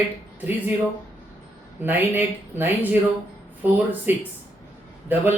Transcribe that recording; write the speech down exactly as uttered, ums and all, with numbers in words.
Eight three zero nine eight nine zero four six double.